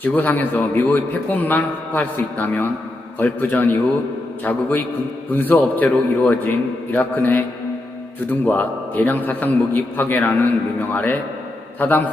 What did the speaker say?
지구상에서 미국의 패권만 확보할 수 있다면 걸프전 이후 자국의 군수업체로 이루어진 이라크 내 주둔과 대량 살상무기 파괴라는 미명 아래 사담.